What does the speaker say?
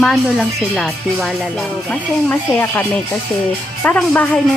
Mano lang sila, tiwala lang. Masayang masaya kami kasi parang bahay na.